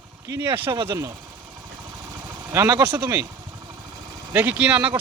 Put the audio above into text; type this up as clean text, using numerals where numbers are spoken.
কি নিয়ে আসছো আমার জন্য? রান্না করছো তুমি? দেখি কি রান্না করছো।